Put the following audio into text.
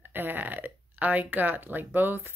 I got like both.